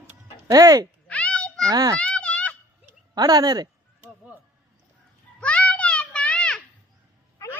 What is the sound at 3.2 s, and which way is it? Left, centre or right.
Speech, right.